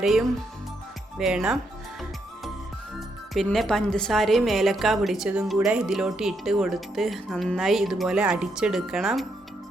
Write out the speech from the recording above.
വേണം. പിന്നെ പഞ്ചസാരയും ഏലക്ക പൊടിച്ചതും കൂടെ ഇതിലോട്ട് ഇട്ട് കൊടുത്ത് നന്നായി ഇതുപോലെ അടിച്ചെടുക്കണം.